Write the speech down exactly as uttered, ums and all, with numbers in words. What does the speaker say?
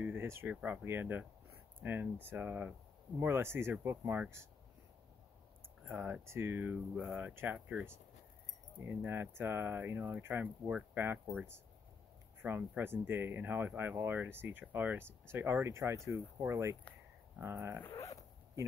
The history of propaganda, and uh, more or less these are bookmarks uh, to uh, chapters in that, uh, you know, I try and work backwards from present day and how I've, I've already, see, already, sorry, already tried to correlate uh, you